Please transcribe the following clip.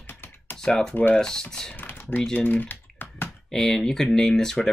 Southwest region, and you could name this whatever.